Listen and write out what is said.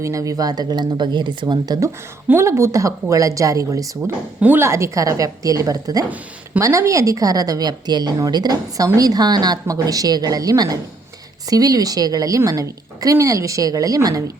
ವಿವಾದಗಳನ್ನು ಬಗೆಹರಿಸುವಂಥದ್ದು, ಮೂಲಭೂತ ಹಕ್ಕುಗಳ ಜಾರಿಗೊಳಿಸುವುದು ಮೂಲ ಅಧಿಕಾರ ವ್ಯಾಪ್ತಿಯಲ್ಲಿ ಬರ್ತದೆ. ಮನವಿ ಅಧಿಕಾರದ ವ್ಯಾಪ್ತಿಯಲ್ಲಿ ನೋಡಿದರೆ ಸಂವಿಧಾನಾತ್ಮಕ ವಿಷಯಗಳಲ್ಲಿ ಮನವಿ, ಸಿವಿಲ್ ವಿಷಯಗಳಲ್ಲಿ ಮನವಿ, ಕ್ರಿಮಿನಲ್ ವಿಷಯಗಳಲ್ಲಿ ಮನವಿ.